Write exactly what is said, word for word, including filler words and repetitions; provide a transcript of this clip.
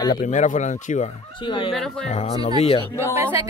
La primera fue la chiva. Chiva. Primero fue. Ajá, novilla. Yo pensé que